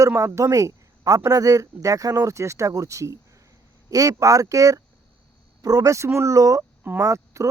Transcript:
মাধ্যমে আপনাদের দেখানোর চেষ্টা করছি। এই পার্কের প্রবেশ মূল্য মাত্র।